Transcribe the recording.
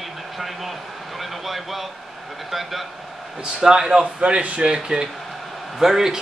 That came off. Got in the way well, the defender. It started off very shaky, very.